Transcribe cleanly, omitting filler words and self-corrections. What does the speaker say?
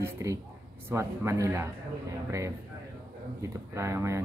District, SWAT Manila. Siyempre, dito po tayo ngayon.